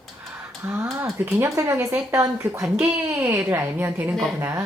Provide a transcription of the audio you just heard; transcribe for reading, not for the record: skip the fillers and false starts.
아, 그 개념 설명에서 했던 그 관계를 알면 되는 네. 거구나.